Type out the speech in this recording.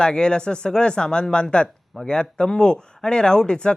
लागेल असं सगळं सामान बांधतात. मग यात तंबू आणि राहुटीचं.